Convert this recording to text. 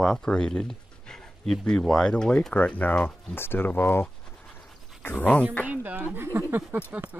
Cooperated, you'd be wide awake right now instead of all drunk. Your mind on.